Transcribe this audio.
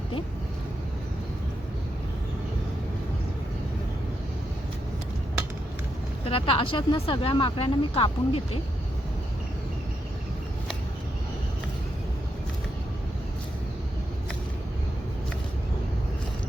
तर आता अशाच ना सगळ्या माकड्यांना मी कापून घेते.